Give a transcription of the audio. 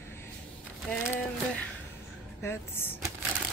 And that's